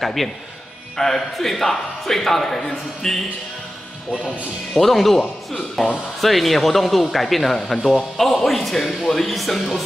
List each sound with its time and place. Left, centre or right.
0.0 s a man's voice: centre
4.7 s a man's voice: centre